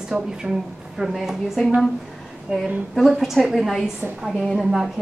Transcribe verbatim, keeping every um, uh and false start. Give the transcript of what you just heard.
Stop you from, from uh, using them. Um, they look particularly nice again in that kind.